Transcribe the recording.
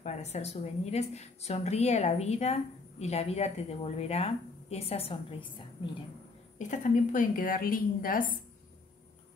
Para hacer souvenirs. Sonríe a la vida y la vida te devolverá esa sonrisa. Miren, estas también pueden quedar lindas.